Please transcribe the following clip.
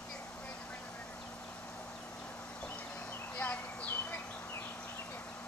Here, right here, right here, right here. Yeah, I think so too. Come here. Come here.